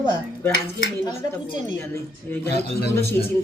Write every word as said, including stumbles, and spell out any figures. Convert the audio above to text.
এবার আজকে মেন ওষুধটা গেলে এবার গেলে কি হলো সেই চিন্তা।